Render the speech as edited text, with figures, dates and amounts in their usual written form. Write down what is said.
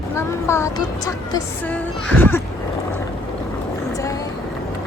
남바 도착 です. 이제.